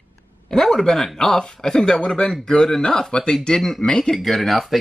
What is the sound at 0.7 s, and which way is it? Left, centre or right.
Speech, centre.